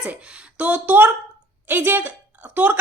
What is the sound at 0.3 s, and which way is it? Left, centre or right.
A woman's voice, right.